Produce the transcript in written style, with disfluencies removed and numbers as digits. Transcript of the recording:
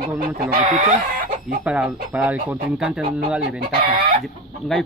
No te lo repito, y para el contrincante no darle ventaja. Un gallo.